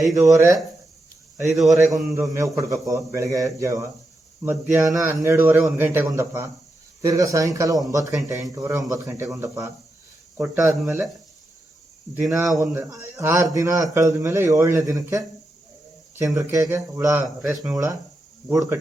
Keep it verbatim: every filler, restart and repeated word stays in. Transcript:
ಐದೂವರೆ ಐದೂವರೆಗೊಂದು ಮೇವು ಕೊಡಬೇಕು ಬೆಳಗ್ಗೆ ಜಾವ. ಮಧ್ಯಾಹ್ನ ಹನ್ನೆರಡುವರೆ ಒಂದು ಗಂಟೆಗೆ ಒಂದಪ್ಪ, ತಿರ್ಗಾ ಸಾಯಂಕಾಲ ಒಂಬತ್ತು ಗಂಟೆ, ಎಂಟೂವರೆ ಒಂಬತ್ತು ಗಂಟೆಗೆ ಒಂದಪ್ಪ ಕೊಟ್ಟಾದ್ಮೇಲೆ ದಿನ ಒಂದು ಆರು ದಿನ ಕಳೆದ ಮೇಲೆ ಏಳನೇ ದಿನಕ್ಕೆ ಚಂದ್ರಿಕೆಗೆ ಹುಳ, ರೇಷ್ಮೆ ಹುಳ ಗೂಡು ಕಟ್ಟಿ.